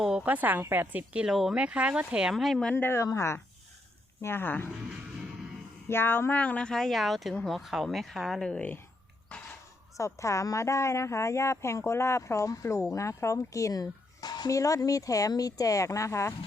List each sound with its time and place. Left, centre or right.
0.2 s a woman's voice: right
1.3 s speech: centre
1.5 s speech: centre
2.3 s speech: centre
2.7 s speech: left
4.2 s speech: left
5.9 s speech: left
6.3 s speech: left
6.7 s speech: centre
8.4 s speech: centre
10.0 s speech: left